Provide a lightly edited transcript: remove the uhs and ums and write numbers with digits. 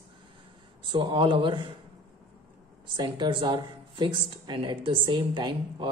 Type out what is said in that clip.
So all our centers are fixed, and at the same time